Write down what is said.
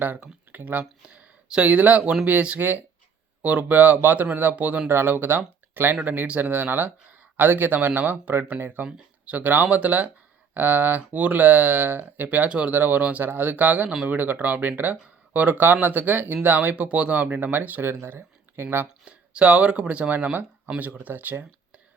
இருக்கும். ஓகேங்களா? ஸோ இதில் 1 BHK ஒரு பாத்ரூம் இருந்தால் போதுன்ற அளவுக்கு தான் கிளைண்ட்டோட நீட்ஸ் இருந்ததுனால அதுக்கேற்ற மாதிரி நம்ம ப்ரொவைட் பண்ணியிருக்கோம். ஸோ கிராமத்தில் ஊரில் எப்போயாச்சும் ஒரு தடவை வருவோம் சார், அதுக்காக நம்ம வீடு கட்டுறோம் அப்படின்ற ஒரு காரணத்துக்கு இந்த அமைப்பு போதும் அப்படின்ற மாதிரி சொல்லியிருந்தார். ஓகேங்களா? ஸோ அவருக்கு பிடிச்ச மாதிரி நம்ம அமைச்சு கொடுத்தாச்சு.